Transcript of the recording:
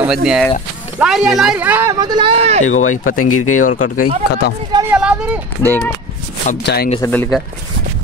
समझ नहीं आएगा। देखो भाई पतंग गिर गई और कट गई, खत्म। देख लो अब जाएंगे सडल का।